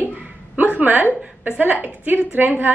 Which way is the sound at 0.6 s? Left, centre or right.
Right.